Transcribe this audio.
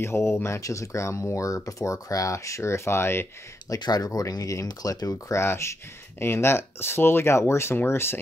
Whole matches the ground more before a crash, or if I like tried recording a game clip, it would crash. And that slowly got worse and worse.